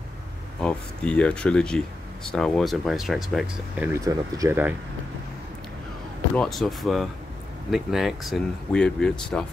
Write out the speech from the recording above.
of the trilogy, Star Wars, Empire Strikes Back and Return of the Jedi. Lots of knickknacks and weird, weird stuff.